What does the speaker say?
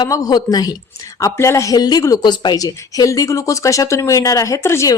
मग होत नाही. आपल्याला हेल्दी ग्लुकोज पाहिजे. हेल्दी ग्लुकोज कशातून मिळणार आहे? तर जेवण.